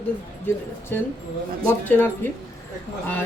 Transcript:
Chain, mob chain আর কি। আর।